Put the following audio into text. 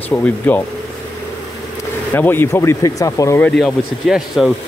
That's what we've got. Now, what you probably picked up on already, I would suggest, so